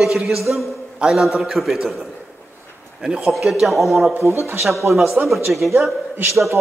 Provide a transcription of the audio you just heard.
Kirgizdim, aylantirib ko'paytirdim. Ya'ni qolib ketgan omonat pulni tashlab qo'ymasdan bir chekkaga ishlatib.